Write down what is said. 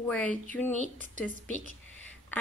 Where you need to speak.